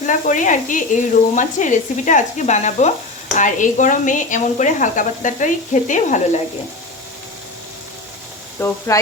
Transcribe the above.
করে আর কি এই রৌ মাছের রেসিপিটা আজকে বানাবো। আর এই গরমে এমন করে হালকা পাতলাটাই খেতে ভালো লাগে। তো ফ্রাই।